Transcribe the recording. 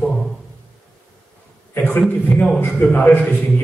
Vor. Er krümmt die Finger und spürt Nadelstiche in